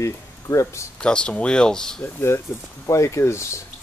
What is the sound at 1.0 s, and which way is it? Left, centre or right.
Speech, centre.